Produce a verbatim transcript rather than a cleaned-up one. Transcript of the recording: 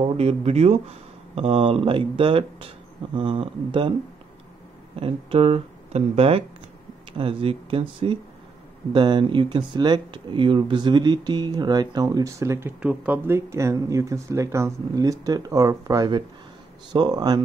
Your video uh, like that, uh, then enter, then back. As you can see, then you can select your visibility. Right now it's selected to public, and you can select unlisted or private. So I'm